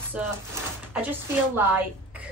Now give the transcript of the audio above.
So I just feel like